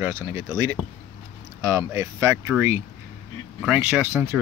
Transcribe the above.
It's going to get deleted. A factory crankshaft sensor.